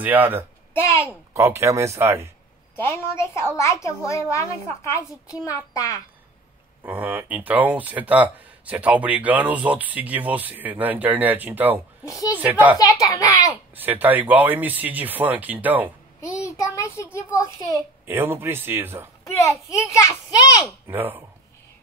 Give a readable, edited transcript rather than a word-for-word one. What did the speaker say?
Rapaziada? Tem. Qual que é a mensagem? Quem não deixar o like, eu vou ir lá na sua casa e te matar. Uhum. Então você tá obrigando os outros a seguir você na internet, então. E seguir você também. Você tá igual MC de funk, então? E também seguir você. Eu não preciso. Precisa sim! Não.